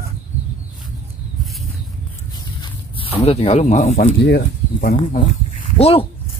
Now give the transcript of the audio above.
Kamu teh tinggal mah umpan ieu, umpan malah. Uluh.